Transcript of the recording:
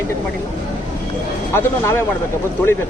Maintain ಮಾಡಿಲ್ಲ. ಅದನ್ನು ನಾವೇ ಮಾಡಬೇಕು, ಬಂದು ತೊಳಿಬೇಕು.